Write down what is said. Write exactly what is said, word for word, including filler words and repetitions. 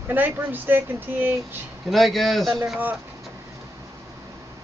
Good night, Broomstick and T H. Good night, guys. Thunderhawk.